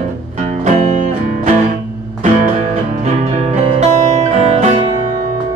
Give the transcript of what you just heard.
(no speech)